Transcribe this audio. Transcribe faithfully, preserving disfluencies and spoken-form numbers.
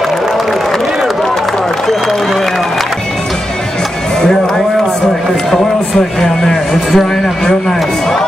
Another cleaner backside flip over the rail. We got oil slick. There's oil slick down there. It's drying up real nice.